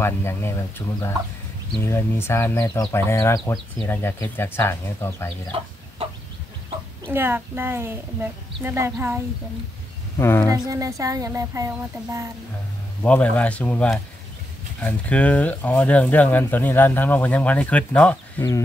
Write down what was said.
ฝันหยังแน่แบบสมมุติว่ามีเรือนมีซานในต่อไปในอนาคตที่เราอยากเฮ็ดอยากสร้างหยังต่อไปนี่ล่ะ อยากได้แบบอยากได้ไพ่กัน ได้เงินได้ซ่านอยากได้ไพ่ออกมาแต่บ้าน บ่แบบว่าสมมุติว่า อันคืออ๋อเรื่องนั้นตัวนี้ด้านทางน้องเพิ่นยังบ่ทันได้คิดเนาะ